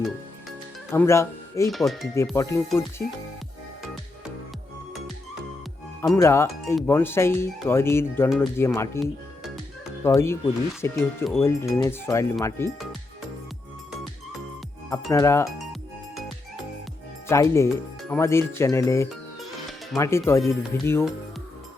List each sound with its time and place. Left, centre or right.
0.9 s speech: centre
6.0 s speech: centre
14.8 s speech: centre
17.2 s speech: centre